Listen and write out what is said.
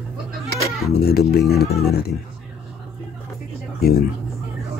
Kumbaga doble ano talaga natin. Yun.